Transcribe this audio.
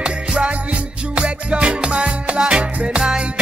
Trying to wreck up my life, and I.